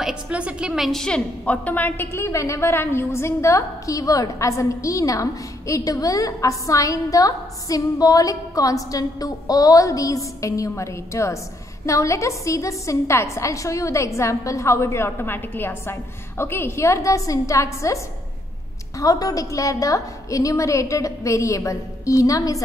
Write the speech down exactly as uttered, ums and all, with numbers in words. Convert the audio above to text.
Explicitly mention automatically whenever I'm using the keyword as an enum, it will assign the symbolic constant to all these enumerators. Now let us see the syntax. I'll show you the example how it will automatically assign. Okay, here the syntax is how to declare the enumerated variable. Enum is